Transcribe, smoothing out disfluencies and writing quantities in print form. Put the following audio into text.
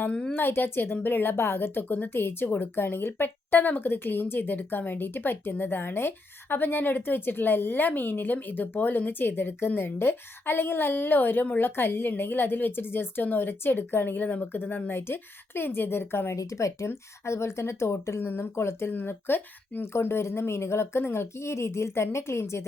നന്നായിട്ട് ആ ചെതുമ്പിലുള്ള ഭാഗത്തൊക്കെ ഒന്ന് തേച്ച് കൊടുക്കുകയാണെങ്കിൽ പെട്ടെന്ന് നമുക്കിത് ക്ലീൻ ചെയ്തെടുക്കാൻ വേണ്ടിയിട്ട് പറ്റുന്നതാണ്. അപ്പം ഞാൻ എടുത്തു വെച്ചിട്ടുള്ള എല്ലാ മീനിലും ഇതുപോലൊന്ന് ചെയ്തെടുക്കുന്നുണ്ട്. അല്ലെങ്കിൽ നല്ല ഓരമുള്ള കല്ലുണ്ടെങ്കിൽ അതിൽ വെച്ചിട്ട് ജസ്റ്റ് ഒന്ന് ഉരച്ചെടുക്കുകയാണെങ്കിൽ നമുക്കിത് നന്നായിട്ട് ക്ലീൻ ചെയ്തെടുക്കാൻ വേണ്ടിയിട്ട് പറ്റും. അതുപോലെ തന്നെ തോട്ടിൽ നിന്നും കുളത്തിൽ നിന്നൊക്കെ കൊണ്ടുവരുന്ന മീനുകളൊക്കെ നിങ്ങൾക്ക് ഈ രീതിയിൽ തന്നെ ക്ലീൻ ചെയ്ത്.